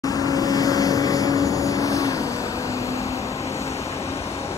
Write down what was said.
(no speech)